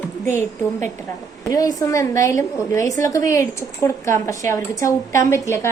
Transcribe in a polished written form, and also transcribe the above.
ഇത് ഏറ്റവും ബെറ്ററാണ്. ഒരു വയസ്സൊന്നും എന്തായാലും ഒരു വയസ്സിലൊക്കെ മേടിച്ച് കൊടുക്കാം, പക്ഷെ അവർക്ക് ചവിട്ടാൻ പറ്റില്ല.